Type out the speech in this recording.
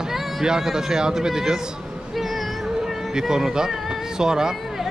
Bir arkadaşa yardım edeceğiz bir konuda. Sonra.